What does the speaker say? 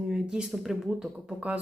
Дійсно прибуток, показує.